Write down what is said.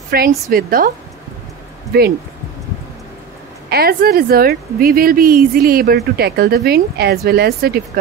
Friends with the wind. As a result, we will be easily able to tackle the wind as well as the difficult.